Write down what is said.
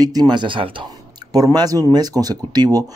Víctimas de asalto. Por más de un mes consecutivo,